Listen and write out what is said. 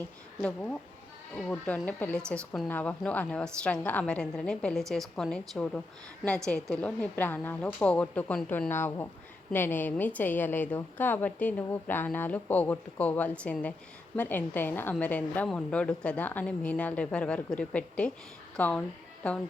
నువ్వు వుడ్డోని పెళ్లి చేసుకున్నావా? నువ్వు అనవసరంగా అమరేంద్రని పెళ్లి చేసుకొని చూడు, నా చేతిలో నీ ప్రాణాలు పోగొట్టుకుంటున్నావు. నేనేమీ చెయ్యలేదు కాబట్టి నువ్వు ప్రాణాలు పోగొట్టుకోవాల్సిందే. మరి ఎంతైనా అమరేంద్ర మొండోడు కదా అని మీనా రివాల్వర్ గురిపెట్టి కౌంట్ డౌన్.